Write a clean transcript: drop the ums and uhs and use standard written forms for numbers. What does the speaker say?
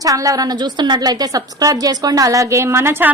Channel ఎవరైనా చూస్తున్నట్లయితే subscribe చేసుకోండి. అలాగే మన ఛానల్.